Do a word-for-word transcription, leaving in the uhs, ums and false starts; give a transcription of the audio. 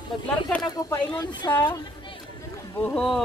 Maglarga na ko paingon sa Bohol.